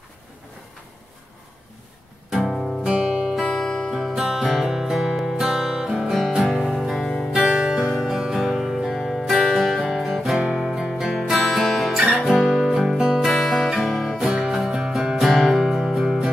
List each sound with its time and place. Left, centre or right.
2.4 s music: centre
2.9 s music: centre
3.4 s music: centre
4.1 s music: centre
8.9 s music: centre
11.1 s music: centre
12.2 s guitar: centre
13.2 s music: centre
14.1 s music: centre
15.2 s music: centre